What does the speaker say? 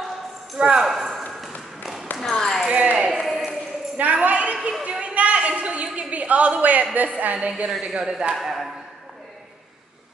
Throw. Nice. Good. Now I want you to keep doing that until you can be all the way at this end and get her to go to that end. Okay.